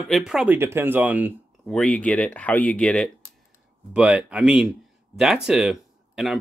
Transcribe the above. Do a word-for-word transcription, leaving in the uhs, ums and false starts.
It probably depends on where you get it, how you get it. But, I mean, that's a, and I'm